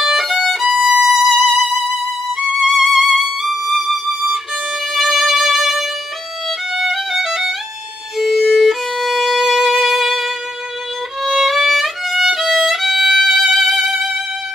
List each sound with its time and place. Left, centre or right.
0.0 s violin: centre
0.7 s violin: centre
1.3 s music: centre
6.7 s violin: centre
9.7 s music: centre
11.2 s violin: centre